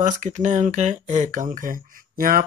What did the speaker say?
पास कितने अंक है? एक अंक है। यहाँ।